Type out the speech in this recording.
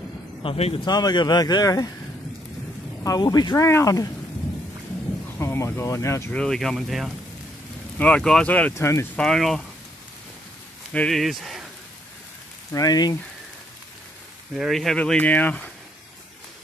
I think the time I go back there, I will be drowned. Oh my God, now it's really coming down. Alright guys, I gotta turn this phone off. It is raining very heavily now.